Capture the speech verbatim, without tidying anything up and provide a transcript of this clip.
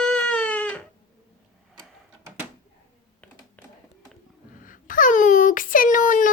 Pamuk, sen onu.